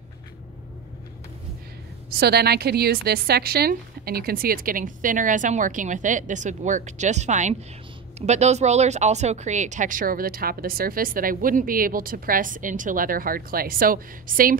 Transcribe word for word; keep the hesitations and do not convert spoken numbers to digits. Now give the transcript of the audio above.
So then I could use this section, and you can see it's getting thinner as I'm working with it. This would work just fine. But those rollers also create texture over the top of the surface that I wouldn't be able to press into leather hard clay. So same